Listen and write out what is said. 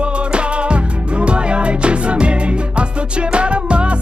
Vorba, nu mai ai ce să-mi iei, asta ce mi-a rămas.